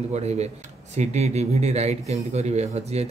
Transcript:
ବଢ଼େଇବେ, CD DVD right କେମିତି କରିବେ, ହଜି।